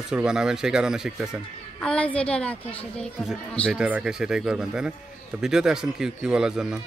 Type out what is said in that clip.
বানাবেন সেই কারণে শিখতেছেন? আল্লাহ যেটা রাখে সেটাই করবেন, যেটা রাখে সেটাই করবেন, তাই না? তো ভিডিওতে আসছেন কি কি বলার জন্য?